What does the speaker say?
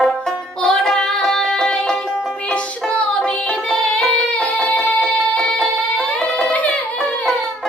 ওরাই কৃষ্ণ বিনে।